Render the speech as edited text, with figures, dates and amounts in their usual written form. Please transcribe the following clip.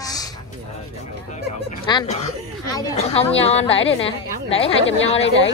Anh không nho anh để đây nè, để hai chùm nho đây để.